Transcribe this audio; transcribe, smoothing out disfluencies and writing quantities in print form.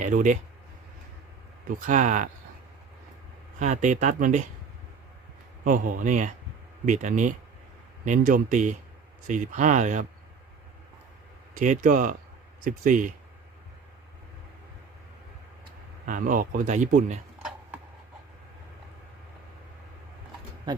ดูดิ ดูค่า status มันดิ โอ้โห นี่ไง บิดอันนี้ เน้นโจมตี 45 เลยครับ เทสก็ 14 อ่านไม่ออกภาษาญี่ปุ่นเนี่ย น่า